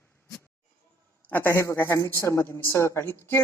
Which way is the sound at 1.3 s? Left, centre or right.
Left.